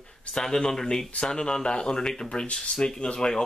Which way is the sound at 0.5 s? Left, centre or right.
Centre.